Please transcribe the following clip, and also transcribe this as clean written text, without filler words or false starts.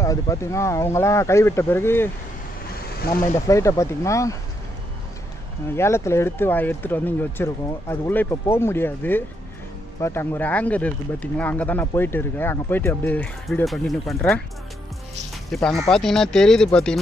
அது பார்த்திங்கன்னா அவங்களாம் கைவிட்ட பிறகு நம்ம இந்த ஃப்ளைட்டை பார்த்திங்கன்னா ஏலத்தில் எடுத்துகிட்டு வந்து இங்கே வச்சுருக்கோம். அது உள்ளே இப்போ போக முடியாது. பட் அங்கே ஒரு ஹேங்கர் இருக்குது பார்த்தீங்களா, அங்கே தான் நான் போயிட்டு இருக்கேன். அங்கே போயிட்டு அப்படியே வீடியோ கண்டினியூ பண்ணுறேன். இப்போ அங்கே பார்த்தீங்கன்னா தெரியுது.